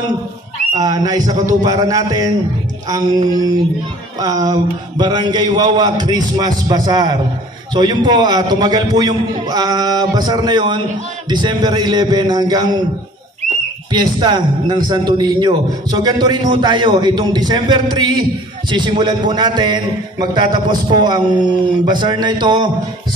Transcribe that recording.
Naisakatuparan natin ang Barangay Wawa Christmas Bazaar. So yun po, tumagal po yung bazaar na yon, December 11 hanggang Piyesta ng Santo Niño. So ganito rin ho tayo, itong December 3, sisimulan po natin, magtatapos po ang bazaar na ito.